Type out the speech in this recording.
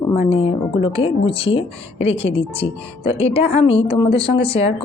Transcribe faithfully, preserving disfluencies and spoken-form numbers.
মানে ওগুলোকে গুছিয়ে রেখে দিচ্ছি। তো এটা আমি তোমাদের সঙ্গে শেয়ার।